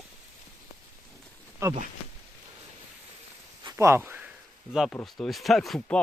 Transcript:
Опа. Впав. Запросто ось так впав.